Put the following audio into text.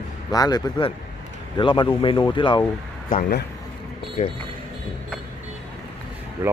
ร้านเลยเพื่อนๆ เดี๋ยวเรามาดูเมนูที่เราสั่งนะ โอเค เดี๋ยวเรา